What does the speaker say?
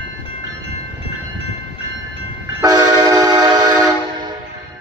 (no speech)